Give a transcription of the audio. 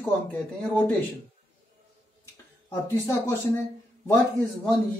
को हम कहते हैं रोटेशन। अब तीसरा क्वेश्चन है, what is 1।